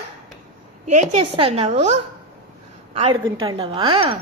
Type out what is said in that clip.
ఏం చేస్తున్నావు? ఆడుకుంటున్నావా?